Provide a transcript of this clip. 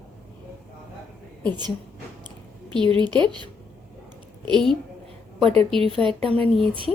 এই যে পিউরিটের এই ওয়াটার পিউরিফায়ারটা আমরা নিয়েছি।